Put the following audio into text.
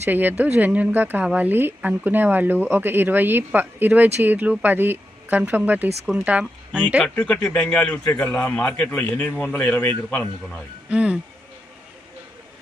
చెయ్యొద్దు. జెన్యున్గా కావాలి అనుకునే వాళ్ళు ఒక 20 చీరలు 10 కన్ఫర్మ్గా తీసుకుంటాం అంటే ఈ కట్టు కట్టు బెంగాలీ వచ్చే కల్లా మార్కెట్లో 825 రూపాయలు అమ్ముతున్నారు.